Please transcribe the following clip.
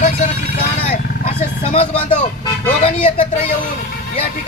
आरक्षणाची जाण आहे, असे समाज बांधव दोघांनी एकत्र येऊन या ठिकाणी.